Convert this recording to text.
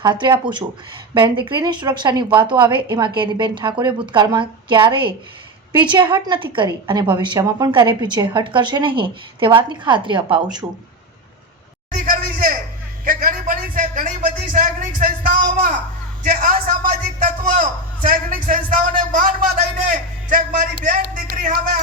ખાતરી આપું છું. બેન દીકરીની સુરક્ષાની વાતો આવે એમાં ગેનીબેન ઠાકોરે ભૂતકાળમાં ક્યારેય પીછેહટ નથી કરી અને ભવિષ્યમાં પણ ક્યારેય પીછેહટ કરશે નહીં, તે વાતની ખાતરી અપાવું છું. કરવી છે કે ઘણી બધી શૈક્ષણિક સંસ્થાઓમાં જે અસામાજિક તત્વો શૈક્ષણિક સંસ્થાઓને બાનમાં લઈને જે મારી બેન દીકરી સામે.